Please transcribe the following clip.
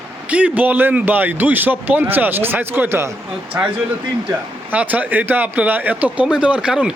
কি বলেন ভাই, 250? সাইজ কয়টা? সাইজ হলো তিনটা। আচ্ছা, এটা আপনারা এত কমে দেওয়ার কারণ?